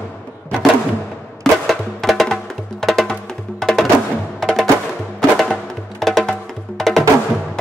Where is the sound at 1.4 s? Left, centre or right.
Centre.